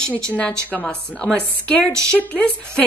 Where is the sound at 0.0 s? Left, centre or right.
Centre.